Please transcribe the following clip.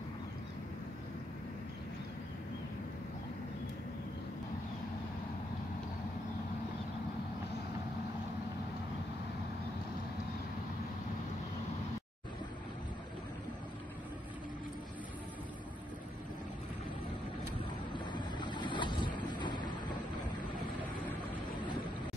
(no speech)